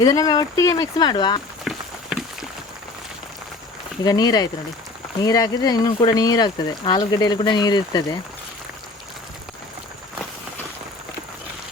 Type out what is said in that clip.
ಇದನ್ನು ಒಟ್ಟಿಗೆ ಮಿಕ್ಸ್ ಮಾಡುವ. ಈಗ ನೀರಾಯಿತು ನೋಡಿ. ನೀರು ಹಾಕಿದರೆ ಇನ್ನೂ ಕೂಡ ನೀರಾಗ್ತದೆ, ಆಲೂಗಡ್ಡೆಯಲ್ಲಿ ಕೂಡ ನೀರಿರ್ತದೆ.